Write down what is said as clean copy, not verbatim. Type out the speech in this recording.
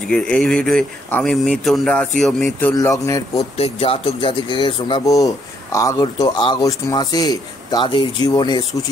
আজকের এই ভিডিওয়ে আমি মিথুন রাশি ও মিথুন লগ্নের প্রত্যেক জাতক জাতিকাকে শোনাবো আগত আগস্ট মাসে তাদের জীবনে সূচি।